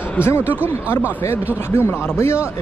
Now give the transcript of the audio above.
وزي ما قلت لكم أربع فئات بتطرح بيهم العربية.